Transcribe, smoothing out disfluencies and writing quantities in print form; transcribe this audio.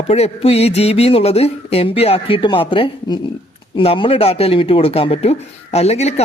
അപ്പോഴെപ്പോൾ ഈ GB എന്നുള്ളത് MB ആക്കിയിട്ട് മാത്രമേ നമ്മൾ ഡാറ്റ ലിമിറ്റ് കൊടുക്കാൻ പറ്റൂ. അല്ലെങ്കിൽ.